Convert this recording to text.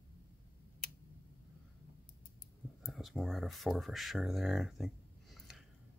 That was more out of 4 for sure there. I think.